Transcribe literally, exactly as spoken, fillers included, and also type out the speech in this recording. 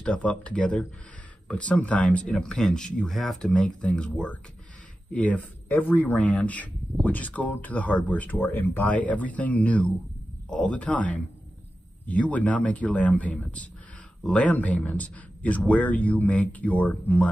Stuff up together, but sometimes in a pinch, you have to make things work. If every ranch would just go to the hardware store and buy everything new all the time, you would not make your land payments. Land payments is where you make your money.